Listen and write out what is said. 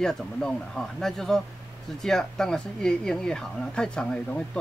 要怎么弄了哈？那就是说指甲当然是越硬越好啦，太长了也容易断。